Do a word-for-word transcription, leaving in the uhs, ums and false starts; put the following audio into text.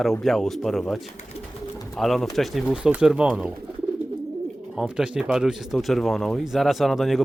Białą sparować. Ale on wcześniej był z tą czerwoną. On wcześniej parzył się z tą czerwoną i zaraz ona do niego.